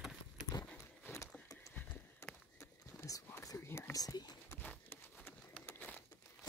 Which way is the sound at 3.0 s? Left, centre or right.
Left.